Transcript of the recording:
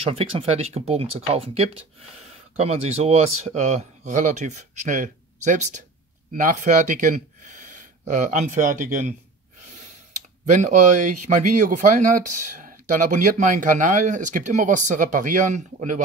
Schon fix und fertig gebogen zu kaufen gibt, kann man sich sowas relativ schnell selbst nachfertigen, anfertigen. Wenn euch mein Video gefallen hat, dann abonniert meinen Kanal. Es gibt immer was zu reparieren und über